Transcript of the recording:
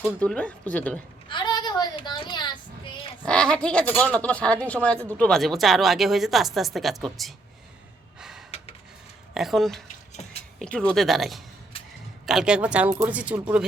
ফুল তুলবে, পুজো দেবে। আরো আগে হয়ে যেত, আমি আসতে। হ্যাঁ হ্যাঁ ঠিক আছে, করো না, তোমার সারাদিন সময় আছে, 2টো বাজে। বলছে আরও আগে হয়ে যেত, আস্তে আস্তে কাজ করছি। এখন একটু রোদে দাঁড়াই। কালকে একবার চান করেছি, চুল পুরো।